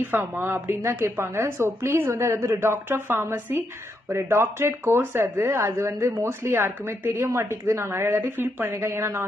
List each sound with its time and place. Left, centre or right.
0.0 s speech: right